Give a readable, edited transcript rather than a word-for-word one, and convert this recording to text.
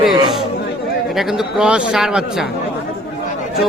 এটা কিন্তু ক্রস সার বাচ্চা।